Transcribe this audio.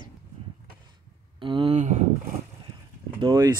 1, 2.